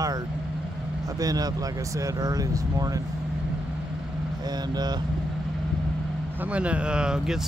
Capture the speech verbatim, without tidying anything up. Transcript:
Tired. I've been up, like I said, early this morning, and uh, I'm gonna uh, get